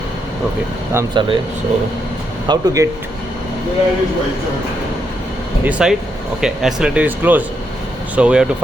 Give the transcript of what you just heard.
Okay, काम चालू आहे. So how to get this side? Okay, accelerator is close, so we have to.